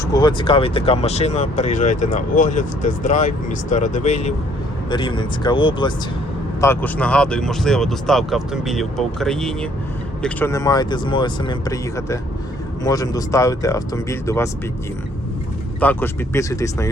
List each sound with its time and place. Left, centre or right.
0.0 s speech: centre
15.8 s speech: centre